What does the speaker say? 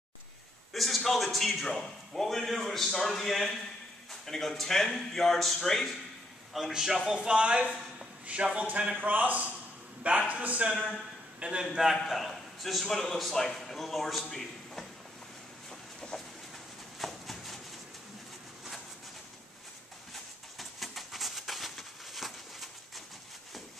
This is called the T-drill. What we're going to do is we're going to start at the end. I'm going to go 10 yards straight. I'm going to shuffle 5, shuffle 10 across, back to the center, and then back pedal. So this is what it looks like at a little lower speed.